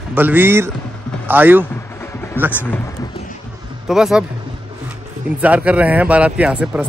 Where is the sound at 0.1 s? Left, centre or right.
Centre.